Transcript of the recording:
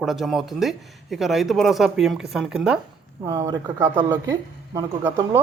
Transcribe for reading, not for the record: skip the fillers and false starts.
కూడా జమ అవుతుంది. ఇక రైతు భరోసా PM Kisan కింద వారి యొక్క ఖాతాల్లోకి మనకు గతంలో.